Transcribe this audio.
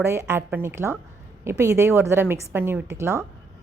Add பண்ணிக்கலாம். இப்போ இதையும் ஒரு தடவை மிக்ஸ் பண்ணி விட்டுக்கலாம்.